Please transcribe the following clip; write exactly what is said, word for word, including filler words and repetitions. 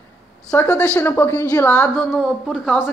Só que eu deixei ele um pouquinho de lado no, por causa